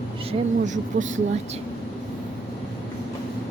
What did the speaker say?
Ще можу послати.